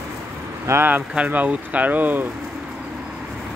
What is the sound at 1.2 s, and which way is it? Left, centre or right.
Speech, right.